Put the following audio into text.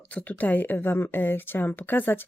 Co tutaj Wam chciałam pokazać.